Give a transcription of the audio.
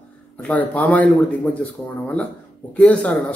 అట్లాగే పామాయిల్ కూడా దిగుమతి చేసుకోవడం వల్ల ఒకేసారి.